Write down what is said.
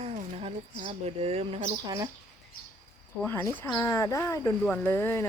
นะคะ ลูกค้าเบอร์เดิมนะคะ ลูกค้านะ โทรหานิชาได้ด่วนๆเลยนะ